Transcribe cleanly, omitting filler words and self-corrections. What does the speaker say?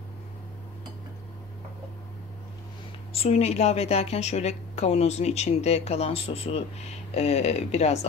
Suyunu ilave ederken şöyle kavanozun içinde kalan sosu biraz